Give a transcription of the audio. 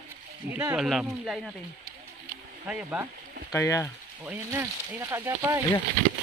Hindi ko alam. Hilain natin. Kaya ba? Kaya. O, ayan na. Ay, nakaagapay. Ayan.